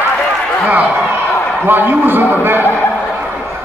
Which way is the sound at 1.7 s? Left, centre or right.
Right.